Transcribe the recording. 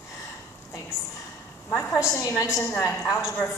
Thanks. My question, you mentioned that algebra